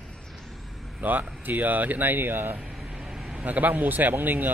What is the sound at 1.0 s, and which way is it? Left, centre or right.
Speech, right.